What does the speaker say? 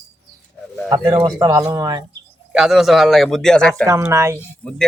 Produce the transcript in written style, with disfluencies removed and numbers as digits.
হাতের অবস্থা ভালো নয়। কাজ অবস্থা ভালো লাগে, বুদ্ধি আছে একটা। কাজ কাম নাই। বুদ্ধি।